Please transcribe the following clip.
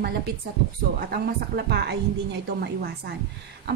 Malapit sa tukso at ang masaklap pa ay hindi niya ito maiwasan. Ang